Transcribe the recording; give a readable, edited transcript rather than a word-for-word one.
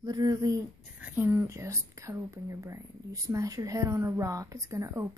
Literally, fucking just cut open your brain. You smash your head on a rock, it's gonna open.